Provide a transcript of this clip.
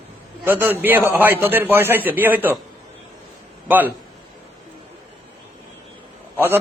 তোদের বিয়ে হয়, তোদের বয়স হয়েছে, বিয়ে হইতো বল।